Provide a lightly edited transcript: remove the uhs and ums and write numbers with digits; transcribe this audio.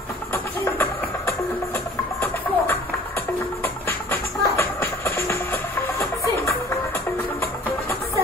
3, 4, 5, 6.